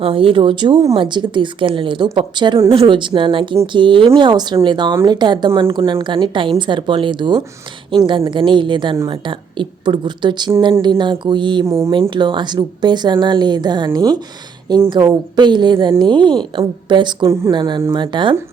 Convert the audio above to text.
ఈరోజు మజ్జిగ తీసుకెళ్ళలేదు. పప్పుచారు ఉన్న రోజున నాకు ఇంకేమీ అవసరం లేదు. ఆమ్లెట్ వేద్దాం అనుకున్నాను కానీ టైం సరిపోలేదు, ఇంక అందుకని వేయలేదన్నమాట. ఇప్పుడు గుర్తొచ్చిందండి నాకు ఈ మూమెంట్లో అసలు ఉప్పేసానా లేదా అని. ఇంకా ఉప్పు వేయలేదని ఉప్పు వేసుకుంటున్నాను అనమాట.